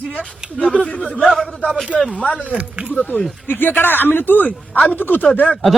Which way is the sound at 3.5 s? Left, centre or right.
Left.